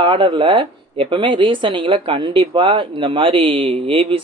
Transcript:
ஆர்டரில் எப்பவுமே ரீசனிங்கில் கண்டிப்பாக இந்த மாதிரி ஏபிசி.